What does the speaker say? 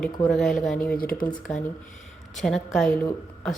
కూరగాయలు కానీ వెజిటబుల్స్ కానీ చెనక్కాయలు.